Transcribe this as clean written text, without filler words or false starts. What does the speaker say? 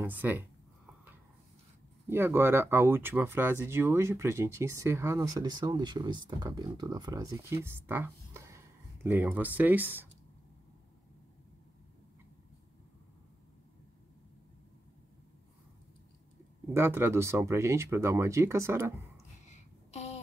Sensei. E agora a última frase de hoje, pra gente encerrar nossa lição. Deixa eu ver se está cabendo toda a frase aqui. Está. Leiam vocês. Dá a tradução pra gente, pra dar uma dica, Sara.